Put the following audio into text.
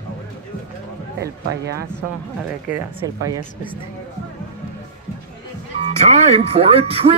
El payaso, a ver qué hace el payaso este. Time for a trip.